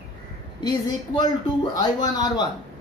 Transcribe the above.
Is equal to I1 R1.